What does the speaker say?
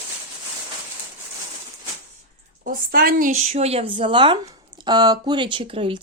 Останнє, що я взяла, курячі крильця.